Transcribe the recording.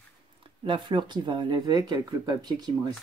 La fleur qui va avec le papier qui me reste.